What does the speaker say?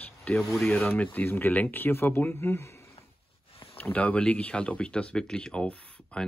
Der wurde ja dann mit diesem Gelenk hier verbunden. Und da überlege ich halt, ob ich das wirklich auf ein